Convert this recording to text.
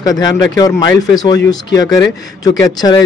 का ध्यान रखें और mild face wash use किया करें जो कि अच्छा रहे।